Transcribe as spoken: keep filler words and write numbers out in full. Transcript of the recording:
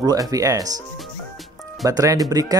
F P S. Baterai yang diberikan